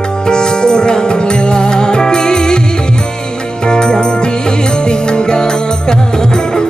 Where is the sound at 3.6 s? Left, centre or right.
Left.